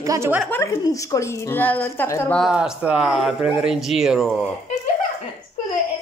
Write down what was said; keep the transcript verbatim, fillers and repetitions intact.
Cazzo, guarda, guarda che muscoli, la, la E tartaruga. Basta prendere in giro. Scusa,